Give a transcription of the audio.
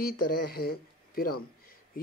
तरह हैं।